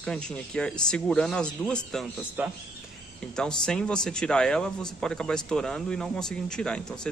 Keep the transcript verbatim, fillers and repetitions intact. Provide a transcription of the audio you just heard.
Cantinho aqui, segurando as duas tampas, tá? Então, sem você tirar ela, você pode acabar estourando e não conseguindo tirar. Então, você